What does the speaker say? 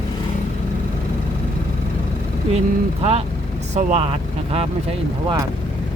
อินทสวาทนะครับ ไม่ใช่อินทวาส